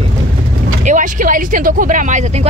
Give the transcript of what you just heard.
Eu acho que lá eles tentou cobrar mais, eu tenho